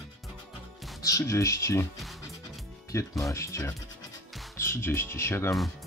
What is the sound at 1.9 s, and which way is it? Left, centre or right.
Music, centre.